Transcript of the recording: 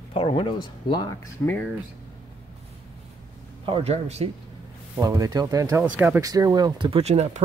Power windows, locks, mirrors, power driver's seat, along with a tilt and telescopic steering wheel to put you in that